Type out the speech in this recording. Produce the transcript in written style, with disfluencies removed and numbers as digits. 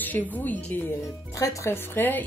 Chez vous, il est très très frais.